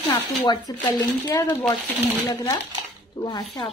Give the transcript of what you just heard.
यहाँ पे व्हाट्सएप का लिंक है, अगर व्हाट्सएप नहीं लग रहा तो वहां से आप।